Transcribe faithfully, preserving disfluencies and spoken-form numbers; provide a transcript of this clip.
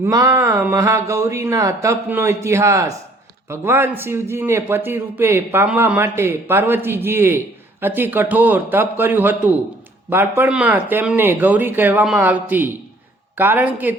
માં મહાગૌરીના તપનો ઇતિહાસ. ભગવાન શિવજીને પતિ રૂપે પામવા માટે પાર્વતીજીએ અતિ કઠોર તપ કર્યું હતું. બાળપણમાં તેમને ગૌરી કહેવામાં આવતી, કારણ કે.